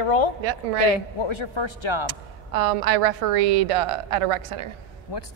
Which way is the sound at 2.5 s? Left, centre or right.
Right.